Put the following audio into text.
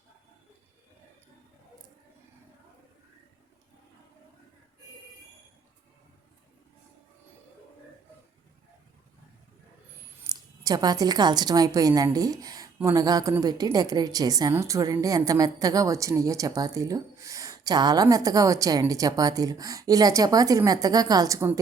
చపాతీలు కాల్చడం అయిపోయిందండి. మునగాకును పెట్టి డెకరేట్ చేశాను. చూడండి ఎంత మెత్తగా వచ్చినాయో చపాతీలు. చాలా మెత్తగా వచ్చాయండి చపాతీలు. ఇలా చపాతీలు మెత్తగా కాల్చుకుంటే.